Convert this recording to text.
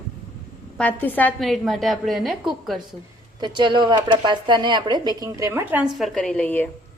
5થી 7 minute માટે આપણે એને કૂક કરશું. તો ચલો, હવે આપણા પાસ્તાને આપણે બેકિંગ ટ્રેમાં ટ્રાન્સફર કરી લઈએ.